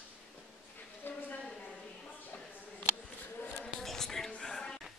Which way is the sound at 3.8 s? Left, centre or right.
Centre.